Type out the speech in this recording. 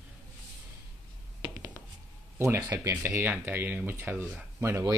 Una serpiente gigante, aquí no hay mucha duda. Bueno, voy